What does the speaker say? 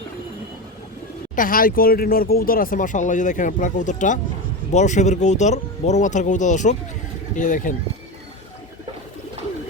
একটা হাই কোয়ালিটির নর কবুতর আছে মাশাআল্লাহ। এই যে দেখেন আপনার কবুতরটা বড় শেপের কবুতর, বড় মাথার কবুতর দর্শক। এই যে দেখেন।